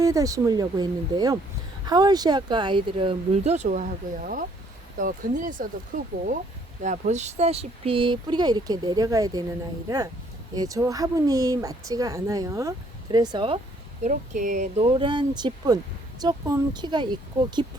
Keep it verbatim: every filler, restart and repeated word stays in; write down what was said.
에다 심으려고 했는데요. 하월시아과 아이들은 물도 좋아하고요. 또 그늘에서도 크고, 자, 보시다시피 뿌리가 이렇게 내려가야 되는 아이라 예, 저 화분이 맞지가 않아요. 그래서 이렇게 노란 지분, 조금 키가 있고 깊은